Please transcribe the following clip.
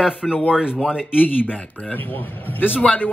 Steph and the Warriors wanted Iggy back, bruh. This is why they